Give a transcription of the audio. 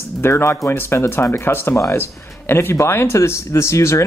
They're not going to spend the time to customize. And if you buy into this user